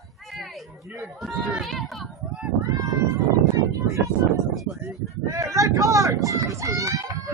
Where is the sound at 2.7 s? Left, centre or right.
Right.